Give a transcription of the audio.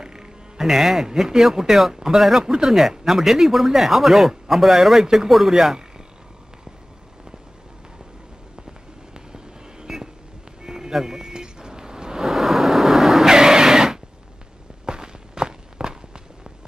அண்ணே, நெட்டையோ குட்டையோ 50,000 ரூபாய் கொடுத்துருங்க, நம்ம டெல்லிக்கு போகணும்ல. யோ, 50,000 ரூபாய்க்கு செக் போட்டுக்கிறியா? இந்தாங்கம்மா.